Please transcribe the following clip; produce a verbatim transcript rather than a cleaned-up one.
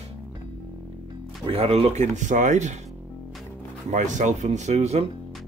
We had a look inside, myself and Susan.